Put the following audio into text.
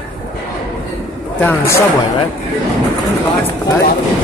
Down in the subway, right? Right?